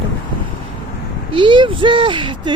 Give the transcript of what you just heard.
І вже.